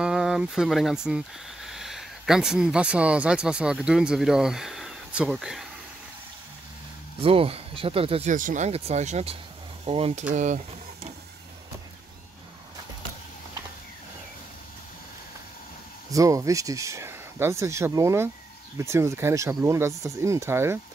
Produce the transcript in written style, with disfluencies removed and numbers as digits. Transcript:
Dann füllen wir den ganzen Wasser, Salzwasser, Gedönse wieder zurück. So, ich hatte das jetzt schon angezeichnet und so, wichtig. Das ist jetzt die Schablone, beziehungsweise keine Schablone, das ist das Innenteil.